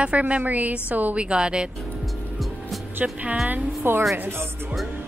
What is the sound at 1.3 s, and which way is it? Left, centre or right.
Speech, centre.